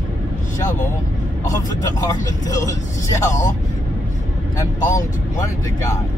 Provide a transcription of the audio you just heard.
Shovel off of the armadillo's shell and bonked one of the guys.